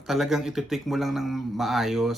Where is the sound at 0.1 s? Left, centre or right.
Centre.